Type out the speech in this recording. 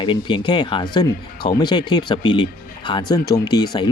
เป็นเพียงแค่หานเซินเขาไม่ใช่เทพสปิริต หานเซินโจมตีใส่